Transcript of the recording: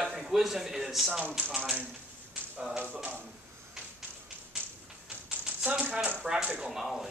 I think wisdom is some kind of practical knowledge.